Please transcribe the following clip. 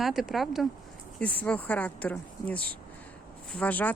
Знати правду із свого характеру, ніж вважати.